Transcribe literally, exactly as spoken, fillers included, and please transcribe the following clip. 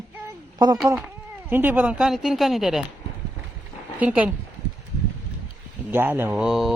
పోదాం పోదాం, ఇంటికి పోదాం. కానీ తిని కానీ డాడీ, తిని కానీ గాలో.